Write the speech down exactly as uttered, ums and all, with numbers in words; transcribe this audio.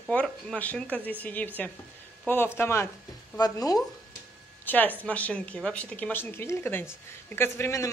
Пор машинка здесь в Египте. Полуавтомат в одну часть машинки. Вообще такие машинки видели когда-нибудь? Мне кажется, современные.